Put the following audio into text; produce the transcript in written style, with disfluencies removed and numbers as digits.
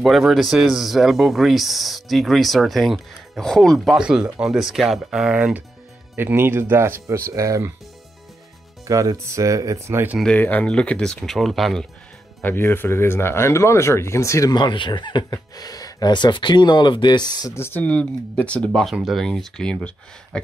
Whatever this is, elbow grease, degreaser thing, a whole bottle on this cab, and it needed that, but God, it's night and day. And look at this control panel, how beautiful it is now. And the monitor, you can see the monitor. So I've cleaned all of this. There's still bits at the bottom that I need to clean, but I